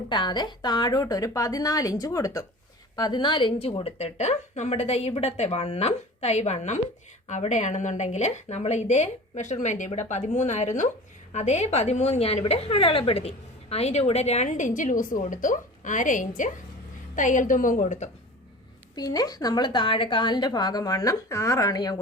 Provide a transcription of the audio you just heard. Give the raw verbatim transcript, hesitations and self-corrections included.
കൂട്ടാതെ താഴോട്ടൊരു പതിനാല് ഇഞ്ച് കൊടുത്തു. പതിനാല് ഇഞ്ച് കൊടുത്തിട്ട് നമ്മുടെ ദാ ഇവിടത്തെ വണ്ണം, തൈ വണ്ണം അവിടെയാണെന്നുണ്ടെങ്കിൽ നമ്മൾ ഇതേ മെഷർമെൻറ്റ് ഇവിടെ പതിമൂന്നായിരുന്നു, അതേ പതിമൂന്ന് ഞാനിവിടെ അടയാളപ്പെടുത്തി. അതിന്റെ കൂടെ രണ്ട് ഇഞ്ച് ലൂസ് കൊടുത്തു, അര ഇഞ്ച് തയ്യൽ തുമ്പും കൊടുത്തു. പിന്നെ നമ്മൾ താഴെ കാലിന്റെ ഭാഗം വണ്ണം ആറാണ് ഞാൻ.